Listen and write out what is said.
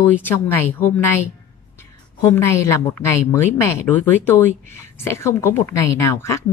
Tôi trong ngày hôm nay. Hôm nay là một ngày mới mẻ đối với tôi, sẽ không có một ngày nào khác.